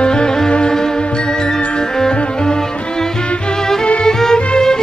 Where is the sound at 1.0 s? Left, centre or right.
Left.